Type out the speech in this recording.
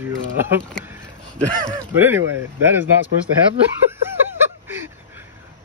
You up. But anyway, that is not supposed to happen.